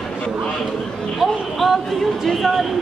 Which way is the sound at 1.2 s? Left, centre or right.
Centre.